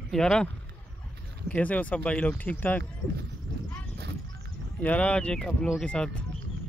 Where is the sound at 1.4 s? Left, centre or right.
Left.